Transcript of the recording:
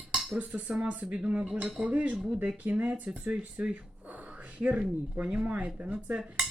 Просто сама собі думаю: боже, коли ж буде кінець оцієї всієї херні, понімаєте? Ну це.